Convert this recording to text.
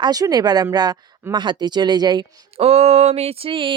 আসুন এবার আমরা মাহাত্ম্যে চলে যাই। ওম শ্রী।